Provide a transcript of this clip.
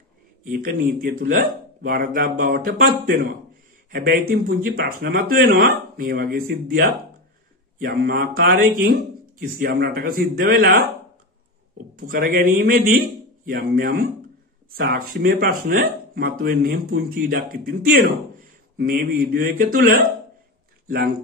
ඒක නීතිය තුල වරදක් බවට පත් වෙනවා. හැබැයි ඉතින් පුංචි ප්‍රශ්න මතුවෙනවා මේ වගේ සිද්ධියක් යම් ආකාරයකින් කිසියම් රටක සිද්ධ වෙලා ඔප්පු කර ගැනීමේදී යම් යම් සාක්ෂිමය ප්‍රශ්න මතුවෙන්නේ එහෙම පුංචි ඉඩක් ඉතින් තියෙනවා. මේ වීඩියෝ එක තුල.